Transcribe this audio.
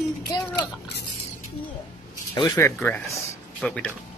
I wish we had grass, but we don't.